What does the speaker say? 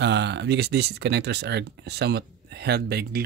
Because these connectors are somewhat held by glue.